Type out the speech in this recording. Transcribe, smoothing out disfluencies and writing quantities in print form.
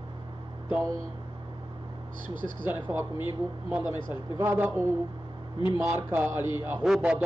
Então, se vocês quiserem falar comigo, manda mensagem privada ou me marca ali,